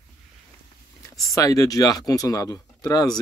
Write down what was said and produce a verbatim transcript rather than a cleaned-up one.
Saída de ar condicionado traseiro.